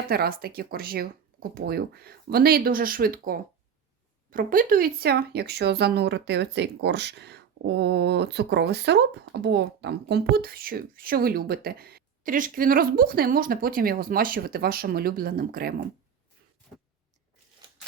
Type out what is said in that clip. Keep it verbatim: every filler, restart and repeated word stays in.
П'ятий раз такі коржі купую. Вони дуже швидко пропитуються, якщо занурити оцей корж у цукровий сироп або там компот, що, що ви любите. Трішки він розбухне і можна потім його змащувати вашим улюбленим кремом.